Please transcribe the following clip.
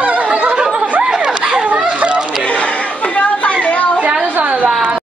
我刚刚差点要。这样就算了吧。